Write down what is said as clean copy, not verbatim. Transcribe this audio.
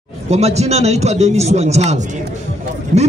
Kwa majina naitwa Dennis Wanjala. Mimi